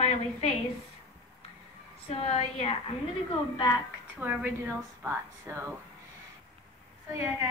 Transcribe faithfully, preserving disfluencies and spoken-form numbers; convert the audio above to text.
Smiley face. So uh, yeah, I'm gonna go back to our original spot. So, so yeah, guys.